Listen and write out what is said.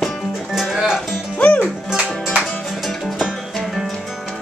Yeah. Woo!